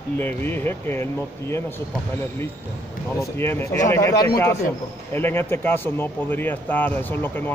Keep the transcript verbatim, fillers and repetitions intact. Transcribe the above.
Le dije que él no tiene sus papeles listos, no lo tiene. Él en este caso, tiempo. Él en este caso no podría estar, eso es lo que no.